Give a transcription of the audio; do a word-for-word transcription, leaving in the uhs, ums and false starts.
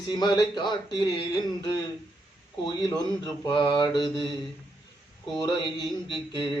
சிமலை காட்டில் இன்று குயில் ஒன்று பாடுது, குரல் இங்கு கே.